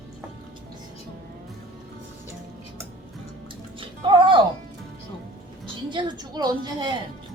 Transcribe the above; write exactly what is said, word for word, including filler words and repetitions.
시끄러워. 죽. 진지해서 죽을 언제 해?